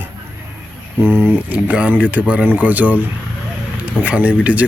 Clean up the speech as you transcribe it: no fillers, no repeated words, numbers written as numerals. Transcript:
গান গেতে পারেন, গজল, ফানি ভিডিও যে।